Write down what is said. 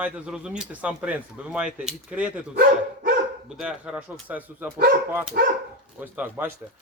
Маєте зрозуміти сам принцип. Ви маєте відкрити тут все. Буде хорошо все сюди поступати. Ось так, бачите?